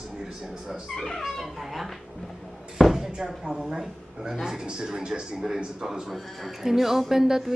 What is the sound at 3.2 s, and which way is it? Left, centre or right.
A man's voice, centre.